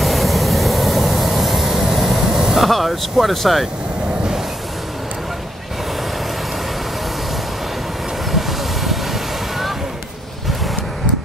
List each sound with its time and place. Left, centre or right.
0.0 s vehicle: centre
1.9 s air conditioning: centre
8.3 s vehicle: centre